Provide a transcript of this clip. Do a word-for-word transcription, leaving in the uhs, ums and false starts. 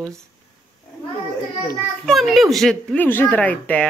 المهم اللي وجد اللي وجد راه يدار.